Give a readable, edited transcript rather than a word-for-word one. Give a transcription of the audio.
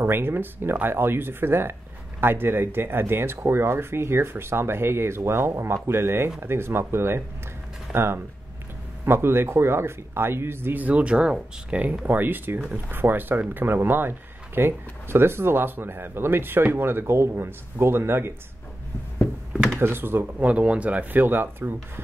Arrangements, you know, I'll use it for that. I did a dance choreography here for Samba Hege as well, or Maculele. I think it's Maculele. Maculele choreography. I use these little journals, okay, or I used to before I started coming up with mine, okay. So this is the last one that I had, but let me show you one of the gold ones, golden nuggets, because this was one of the ones that I filled out through.